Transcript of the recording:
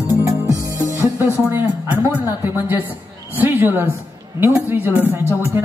शुद्ध सोने अनमोल नाते म्हणजेच Shri jewellers, new Shri jewellers यांच्या वतीने.